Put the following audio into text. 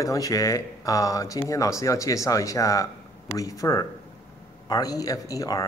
各位同学啊，今天老师要介绍一下 refer，R-E-F-E-R。